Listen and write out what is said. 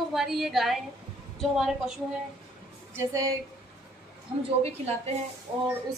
हमारी ये गाय है, जो हमारे पशु हैं, जैसे हम जो भी खिलाते हैं और उस।